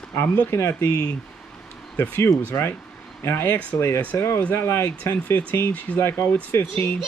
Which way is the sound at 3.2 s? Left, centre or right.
Left.